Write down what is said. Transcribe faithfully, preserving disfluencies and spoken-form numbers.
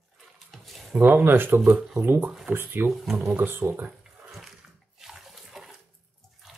Главное, чтобы лук пустил много сока.